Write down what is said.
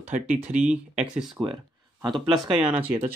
33x square, हाँ तो plus का ही आना चाहिए था।